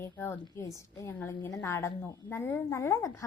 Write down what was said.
ഒക്കെ ഒതുക്കി വെച്ചിട്ട് ഞങ്ങളിങ്ങനെ നടന്നു. നല്ല നല്ല.